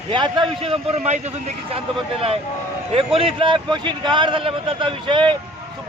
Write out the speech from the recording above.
याचा विषय संपूर्ण माहीत असून देखील शांत बसलेला आहे. 19 लाख मशीन गहाळ झाल्याबद्दलचा विषय.